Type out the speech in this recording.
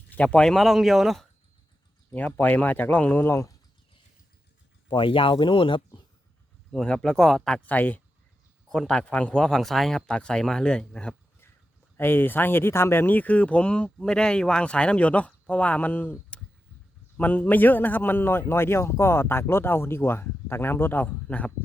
จะปล่อยมาร่องเดียวเนาะ นี่ครับปล่อยมาจากร่องนู้นร่อง ปล่อยยาวไปนู่นครับ นู่นครับ แล้วก็ตักใส่ คนตักฝั่งขวาฝั่งซ้ายครับ ตักใส่มาเรื่อยนะครับ ไอสาเหตุที่ทำแบบนี้คือผมไม่ได้วางสายน้ำหยดเนาะเพราะว่ามันไม่เยอะนะครับ มันน้อยน้อยเดียวก็ตักรถเอาดีกว่า ตักน้ำรถเอานะครับ